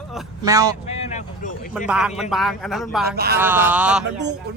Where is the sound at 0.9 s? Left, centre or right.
Centre.